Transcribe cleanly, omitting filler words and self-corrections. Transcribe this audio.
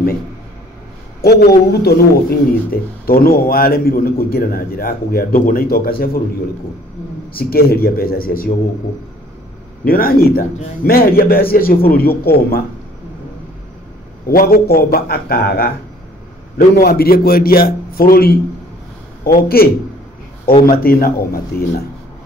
Koguo Ruto nĩwe ũbĩrĩte tondũ nĩwe waremirwo nĩ kũingĩra na njĩra ya kũgĩa ndũgũ na itonga cia bũrũri ũrĩkũ, cikeheria mbeca ciacio gũkũ. Nĩ ũranyita? Meheria mbeca ciacio bũrũri ũkoma, gwa gũkomba akaga. Rĩu no ambirie kwendia bũrũri okĩ o matĩna o matĩna.